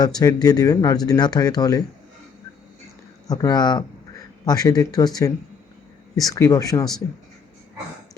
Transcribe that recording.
Website দিয়ে দিবেন, আর যদি না থাকে তাহলে আপনারা পাশে দেখতে পাচ্ছেন স্ক্রিপ্ট অপশন আছে।